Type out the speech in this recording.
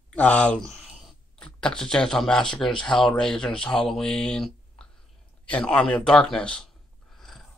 Texas Chainsaw Massacres, Hellraisers, Halloween, and Army of Darkness.